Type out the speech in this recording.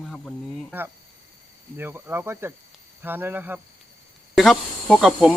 นะครับวันนี้นะครับ เดี๋ยวเราก็จะทานแล้วนะครับ ครับพบกับผม